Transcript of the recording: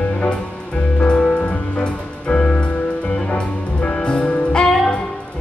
L.